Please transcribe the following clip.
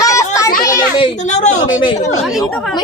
Dito ka, May. Dito ka, May.